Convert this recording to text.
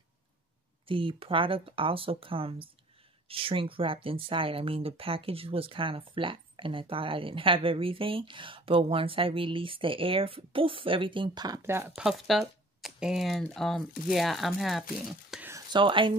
The product also comes shrink wrapped inside. I mean, the package was kind of flat and I thought I didn't have everything, but once I released the air, poof, everything popped up, puffed up, and yeah, I'm happy. So I